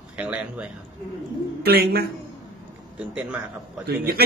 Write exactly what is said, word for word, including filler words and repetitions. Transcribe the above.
แข็งแรงด้วยครับ เกรงไหม ตื่นเต้นมากครับก่อน ถึง ขึ้นเวที